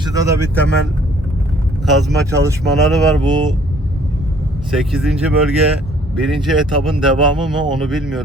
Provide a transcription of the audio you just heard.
Karşıda da bir temel kazma çalışmaları var. Bu 8. bölge 1. etabın devamı mı onu bilmiyorum.